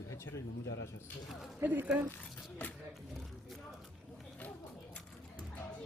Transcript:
해체를 너무 잘하셨어. 해드릴까요?